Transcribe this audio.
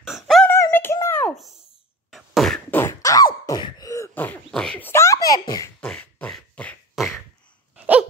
No, no, Mickey Mouse! Oh! Stop it!